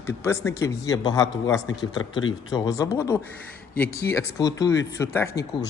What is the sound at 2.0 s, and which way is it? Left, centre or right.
Speech, left.